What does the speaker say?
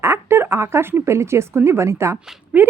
Actor ఆకాష్ని పెళ్లి చేసుకుంది వనిత. వీరి